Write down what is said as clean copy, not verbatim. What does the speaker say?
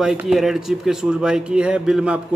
By की है, red chip के शूज बाई की है। बिल मैं आपको।